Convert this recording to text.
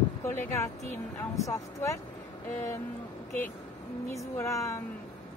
Collegati a un software che misura.